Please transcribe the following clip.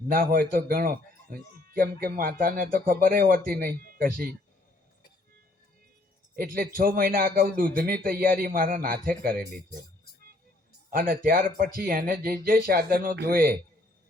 ના હોય તો ઘણો, કેમ કે માતાને તો ખબર હોતી નહીં કશી. એટલે 6 મહિના અગાઉ દૂધની તૈયારી મારા નાથે કરેલી છે. અને ત્યાર પછી એને જે જે સાધનો જોઈએ.